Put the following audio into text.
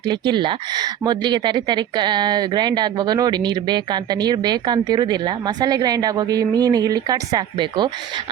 ಹಾಕ್ಲಿಕ್ಕಿಲ್ಲ. ಮೊದಲಿಗೆ ತರಿ ತರಿ ಗ್ರೈಂಡ್ ಆಗುವಾಗ ನೋಡಿ ನೀರು ಬೇಕಂತ, ನೀರು ಬೇಕಂತ ಇರುವುದಿಲ್ಲ. ಮಸಾಲೆ ಗ್ರೈಂಡ್ ಆಗುವಾಗ ಈ ಮೀನಿಗೆ ಇಲ್ಲಿ ಕಟ್ಸ್ ಹಾಕಬೇಕು.